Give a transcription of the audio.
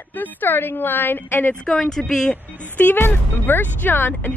The starting line, and it's going to be Steven versus John, and